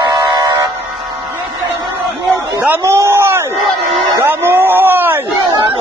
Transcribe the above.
Домой! Домой!